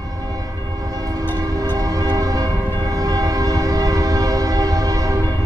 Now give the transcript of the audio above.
(no speech)